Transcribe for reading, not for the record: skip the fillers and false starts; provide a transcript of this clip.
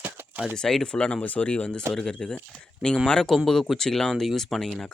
அது சைடு ஃபுல்லாக நம்ம சொறி வந்து சொருகிறதுக்கு. நீங்கள் மர கொம்புக்கு குச்சிக்கெலாம் வந்து யூஸ் பண்ணிங்கனாக்கா.